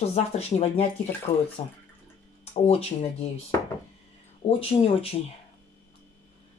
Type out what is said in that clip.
С завтрашнего дня ТИТ откроется. Очень надеюсь. Очень-очень.